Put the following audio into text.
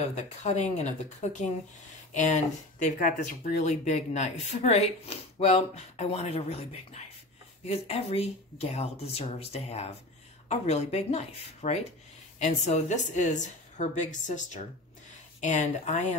Of the cutting and of the cooking, and they've got this really big knife, right? Well, I wanted a really big knife because every gal deserves to have a really big knife, right? And so this is her big sister, and I